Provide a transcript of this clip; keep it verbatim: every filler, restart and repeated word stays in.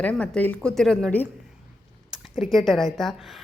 ಮತ್ತು ಇಲ್ಲಿ ಕೂತಿರೋದು ನೋಡಿ, ಕ್ರಿಕೆಟರ್ ಆಯಿತಾ.